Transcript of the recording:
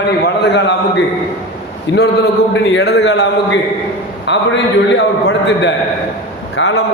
நீ வலது கால அமுக்கு, இன்னொருத்தனை கூப்பிட்டு நீ இடது கால அமுக்கு அப்படின்னு சொல்லி அவர் படுத்துட்டார். காலம்.